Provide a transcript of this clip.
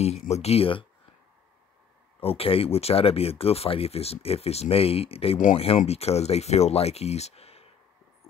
Munguia, okay, which that'd be a good fight if it's made. They want him because they feel like he's